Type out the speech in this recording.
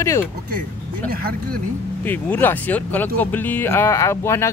Dia. Okey, ini harga ni. Eh, murah siut. Kalau kau beli buah naga.